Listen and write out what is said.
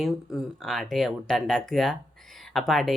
അടയാവും ഉണ്ടാക്കുക. അപ്പോൾ അട.